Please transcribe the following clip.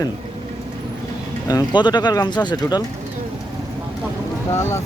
কত টাকার গামছা আছে টোটাল?